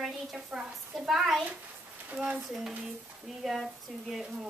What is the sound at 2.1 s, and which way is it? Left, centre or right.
Speech, centre.